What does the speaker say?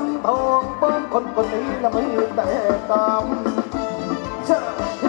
ทองบ้านคนคนนี้ละมีแต่กรรม